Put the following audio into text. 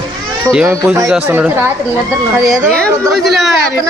ఏమేమి పూజలు చేస్తున్నాడు? ఏం పూజలు?